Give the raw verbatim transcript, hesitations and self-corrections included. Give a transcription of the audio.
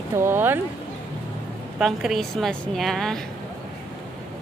Ton, pang Christmas niya.